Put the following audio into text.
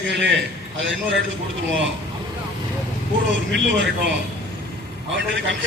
அதை இன்னொரு இடத்துக்கு கொடுத்துருவோம், கூட ஒரு மில்லு வரட்டும், அவன்கிட்ட.